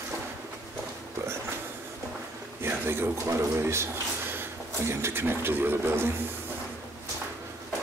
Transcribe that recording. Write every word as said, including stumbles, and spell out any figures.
But yeah, they go quite a ways, again, to connect to the other building.